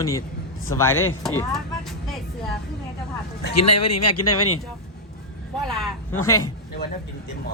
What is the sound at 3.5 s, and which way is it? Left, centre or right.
Speech, left.